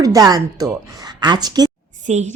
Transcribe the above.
দুর্দান্ত। আজকে সেহরি।